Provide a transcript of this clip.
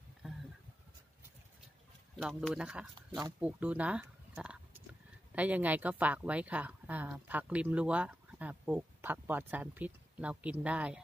ลองดูนะคะ ลองปลูกดูนะค่ะ ถ้ายังไงก็ฝากไว้ค่ะ ผักริมรั้วปลูกผักปลอดสารพิษเรากินได้